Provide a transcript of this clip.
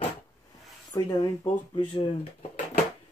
Faut lui donner une pause plus.